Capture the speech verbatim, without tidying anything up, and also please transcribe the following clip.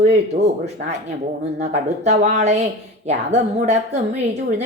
വീഴ്ത്തു കൃഷ്ണാജ്ഞ പൂണുന്ന കടുത്ത വാളെ യാഗം മുടക്കും. മിഴിചുഴുന്ന.